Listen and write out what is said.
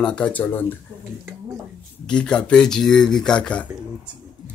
Na kati ya Londres. Gika Peji yebi kaka.